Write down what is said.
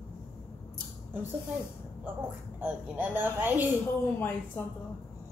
I'm so fine. Okay, no, fine. Oh my Santo.